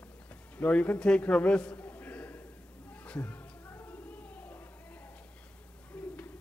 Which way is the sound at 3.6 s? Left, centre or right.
Left.